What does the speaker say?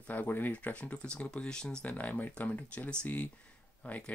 If I've got any attraction to physical positions, then I might come into jealousy. I